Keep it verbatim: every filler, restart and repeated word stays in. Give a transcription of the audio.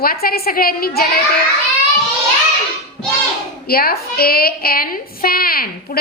वाचा रे सगळ्यांनी ज्याला येते. F A N, fan. पुढे.